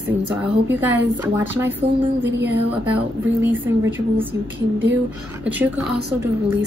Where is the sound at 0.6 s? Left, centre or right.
Centre.